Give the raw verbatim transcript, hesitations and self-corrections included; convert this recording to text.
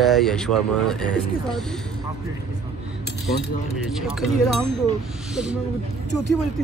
है या shawarma and कौन सा? चेक करो। चौथी।